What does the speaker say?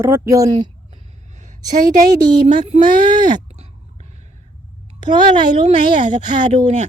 รถยนต์ ใช้ได้ดีมากๆ เพราะอะไรรู้ไหมอยากจะพาดูเนี่ย